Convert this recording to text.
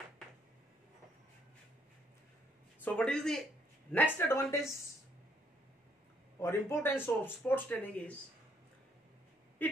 So what is the next advantage or importance of sports training is, it